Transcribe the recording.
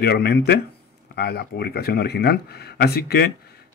Anteriormente a la publicación original. Así que.